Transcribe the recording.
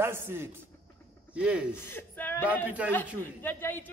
That's it. Yes. Bampita Ichuli. Jajja.